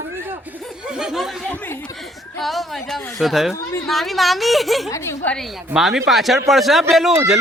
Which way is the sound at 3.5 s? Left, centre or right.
Left.